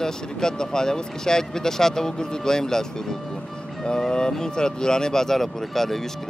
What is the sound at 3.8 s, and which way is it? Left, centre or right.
Speech, centre.